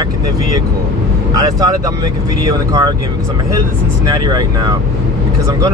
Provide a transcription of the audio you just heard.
Back in the vehicle. I decided I'm gonna make a video in the car again because I'm headed to Cincinnati right now because I'm going